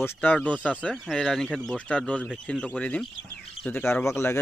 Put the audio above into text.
Booster dose আছে, সেই Ranikhet booster dose ভেকচিনটো কৰি দিম। যদি কাৰোবাক লাগে।